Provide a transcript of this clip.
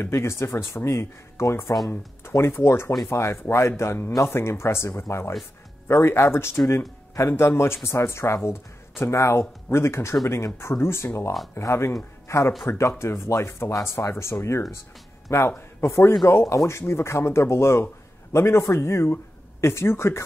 The biggest difference for me going from 24 or 25, where I had done nothing impressive with my life, very average student, hadn't done much besides traveled, to now really contributing and producing a lot and having had a productive life the last 5 or so years. Now, before you go, I want you to leave a comment there below. Let me know for you, if you could